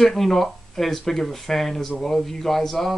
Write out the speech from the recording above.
Certainly not as big of a fan as a lot of you guys are.